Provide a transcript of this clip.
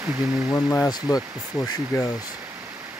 You give me one last look before she goes.